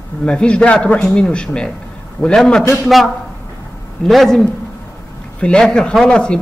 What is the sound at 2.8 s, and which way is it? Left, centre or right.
A man's voice, centre.